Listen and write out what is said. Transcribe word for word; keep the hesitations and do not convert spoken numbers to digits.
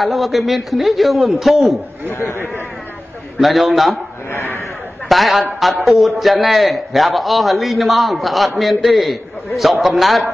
ឥឡូវគេមានគ្នាយើងវាមិនធូរណាញោមណា តែអត់អត់អួតចឹងឯង ប្រាប់អស់អាលីងហ្មងថាអត់មានទេស្រុកកំណើត។